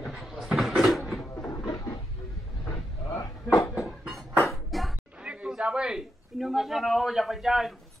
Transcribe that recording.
Isabel, Y no más una olla para echar.